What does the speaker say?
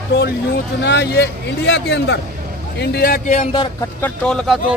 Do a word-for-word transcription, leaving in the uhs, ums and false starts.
Toll यूं चुना, ये इंडिया के अंदर इंडिया के अंदर खटखट टोल का जो।